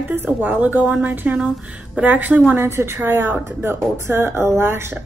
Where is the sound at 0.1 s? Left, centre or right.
Right.